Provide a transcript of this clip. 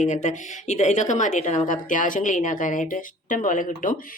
ഇങ്ങനത്തെ ഇതൊക്കെ മതി കേട്ടോ. നമുക്ക് അത്യാവശ്യം ക്ലീൻ ആക്കാനായിട്ട് ഇഷ്ടം പോലെ കിട്ടും.